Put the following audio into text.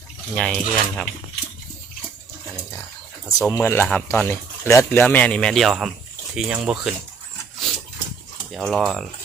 ใหญ่เพื่อนครับ อันนี้ก็ผสมเมื่อละครับ ตอนนี้เหลือแม่นี่แม่เดียวครับ ที่ยังบ่ขึ้น เดี๋ยวรอ